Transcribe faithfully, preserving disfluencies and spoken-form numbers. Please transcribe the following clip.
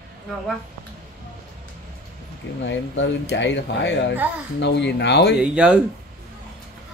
Ngon quá. Kiểu này anh Tư anh chạy là phải rồi, nu gì nổi. Gì Như?